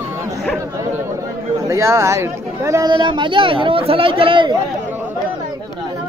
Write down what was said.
ಮಲ್ಯ ಇನ್ನೊಂದ್ಸಲ ಐತಲ್ಲ.